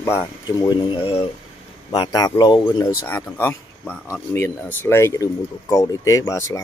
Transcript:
បាទជាមួយនឹងបាទតាបឡូគឺនៅស្អាតទាំងអស់បាទអត់មានស្លេកឬមួយក៏កោតអីទេបាទស្លា។